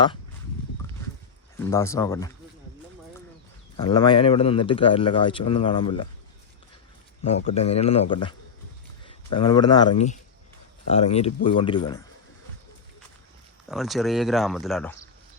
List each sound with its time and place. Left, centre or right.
1.5 s speech: centre
3.8 s speech: centre
7.5 s speech: centre
13.7 s speech: centre